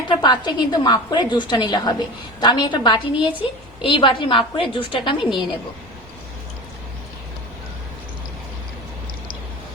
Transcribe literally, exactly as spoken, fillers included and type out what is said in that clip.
একটা পাত্রে কিন্তু মাপ করে জুসটা নিলে হবে। তো আমি একটা বাটি নিয়েছি, এই বাটির মাপ করে জুসটাকে আমি নিয়ে নেব।